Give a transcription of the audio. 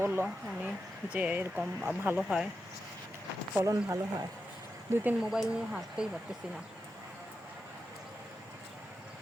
বললো উনি যে এরকম ভালো হয়, ফলন ভালো হয়। দুই তিন মোবাইল নিয়ে হাঁটতেই পারতেছি না।